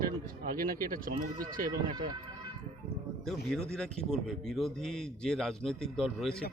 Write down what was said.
আগে নাকি এটা চমক দিচ্ছে এবং একটা দেখুন, বিরোধীরা কি বলবে, বিরোধী যে রাজনৈতিক দল রয়েছে।